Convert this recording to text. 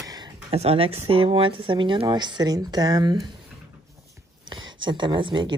Ez Alexé volt, ez a minyonos, szerintem ez még.